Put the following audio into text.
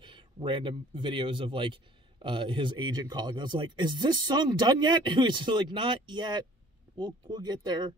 Random videos of like his agent calling us like, is this song done yet? And he's like, not yet. We'll get there.